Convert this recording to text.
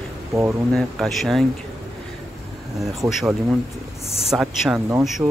بارون قشنگ، خوشحالیمون 100 چندان شد.